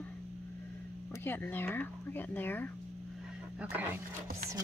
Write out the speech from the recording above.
We're getting there. We're getting there. Okay, so